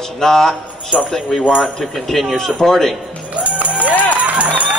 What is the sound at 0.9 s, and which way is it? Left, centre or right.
Speech, right.